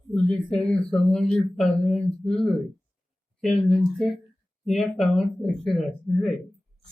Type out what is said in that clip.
उद्या त्याला सोमवारी पार्लमेंट सुरू होईल, त्यानंतर या कामात लक्ष घातलं जाईल.